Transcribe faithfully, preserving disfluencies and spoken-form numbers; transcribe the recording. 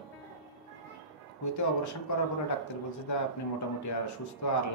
কুয়েতে অপারেশন করার পরে ডাক্তার বলছে যে আপনি মোটামুটি আর সুস্থ, আর।